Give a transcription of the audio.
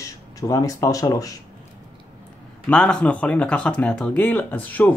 תשובה מספר 3. מה אנחנו יכולים לקחת מהתרגיל? אז שוב,